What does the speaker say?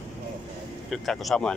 Tykkääkö Samuel?